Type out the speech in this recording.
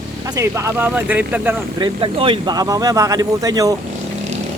Kasi baka mamaya, drain plug oil, baka mamaya makakalimutan nyo.